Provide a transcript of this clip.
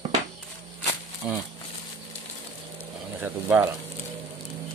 Ini satu bal.